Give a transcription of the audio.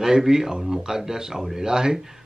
الغيبي أو المقدس أو الإلهي.